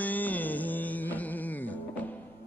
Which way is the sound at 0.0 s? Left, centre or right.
Left.